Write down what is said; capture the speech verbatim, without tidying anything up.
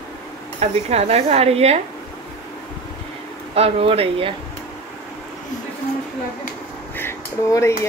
अभी खाना खा रही है और रो रही है, रो रही है।